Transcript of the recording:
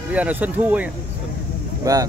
Bây giờ là xuân thu anh ạ. Vâng.